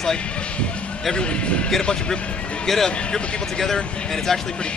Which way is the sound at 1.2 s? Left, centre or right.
Left.